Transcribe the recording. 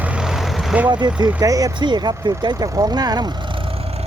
บ่ว่าที่ถือใจ FC ครับถือใจเจ้าของหน้านำ